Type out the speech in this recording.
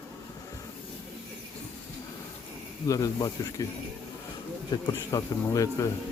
Зараз батюшки хочуть прочитати молитви.